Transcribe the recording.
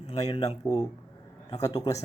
Ngayon lang po nakatuklas.